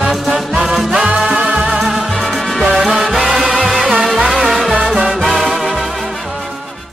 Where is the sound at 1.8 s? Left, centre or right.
Centre.